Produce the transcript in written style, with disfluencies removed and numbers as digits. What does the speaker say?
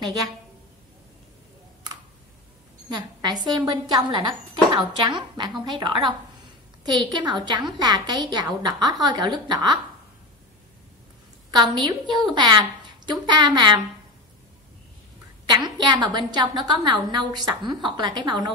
Này ra. Nè, bạn xem bên trong là nó cái màu trắng, bạn không thấy rõ đâu. Thì cái màu trắng là cái gạo đỏ thôi, gạo lứt đỏ. Còn nếu như mà chúng ta mà cắn ra mà bên trong nó có màu nâu sẫm hoặc là cái màu nâu.